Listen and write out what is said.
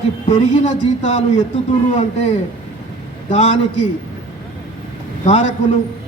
పెరిగిన జీతాలు ఎత్తుతురు అంటే దానికి కారకులు.